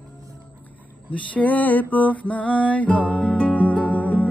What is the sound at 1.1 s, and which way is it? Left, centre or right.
Music, left.